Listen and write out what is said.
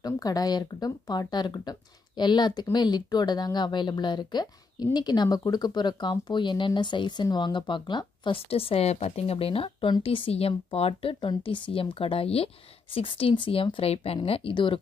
கடாயாக இருக்கட்டும், பாட்டாக இருக்கட்டும், எல்லாத்துக்குமே லிட்டோட தாங்க அவைலபிளாக இருக்குது. இன்றைக்கி நம்ம கொடுக்க போகிற காம்போ என்னென்ன சைஸுன்னு வாங்க பார்க்கலாம். ஃபஸ்ட்டு பார்த்திங்க அப்படின்னா 20 cm பாட்டு, 20 cm கடாயி, 16 cm fry பேனுங்க. இது ஒரு